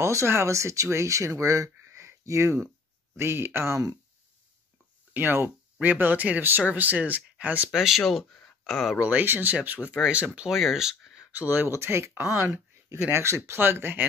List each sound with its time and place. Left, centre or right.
0.0 s speech: right
5.1 s speech: right
7.7 s speech: centre
9.0 s speech: right
10.5 s speech: centre
11.3 s speech: right
13.6 s speech: right